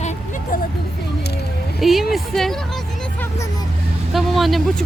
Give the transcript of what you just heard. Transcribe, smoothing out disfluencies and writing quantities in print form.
Yakaladım seni. İyi misin? Hazine saklanır. Tamam annem bu.